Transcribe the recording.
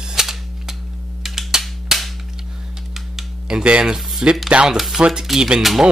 And then flip down the foot even more.